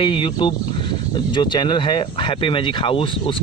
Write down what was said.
YouTube जो channel है happy magic house,